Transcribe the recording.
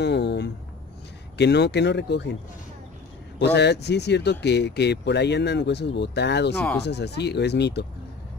Que no recogen. O sea, sí es cierto que por ahí andan huesos botados y cosas así, o es mito.